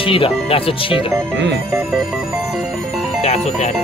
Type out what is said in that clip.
Cheetah. That's a cheetah. That's what that is.